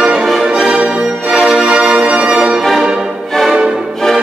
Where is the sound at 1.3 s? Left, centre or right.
Centre.